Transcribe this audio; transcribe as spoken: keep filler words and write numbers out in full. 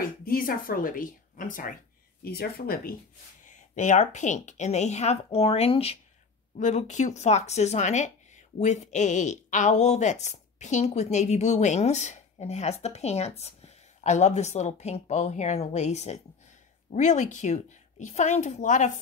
These are for Libby. I'm sorry. These are for Libby. They are pink, and they have orange little cute foxes on it with a owl that's pink with navy blue wings, and it has the pants. I love this little pink bow here and the lace. It's really cute. You find a lot of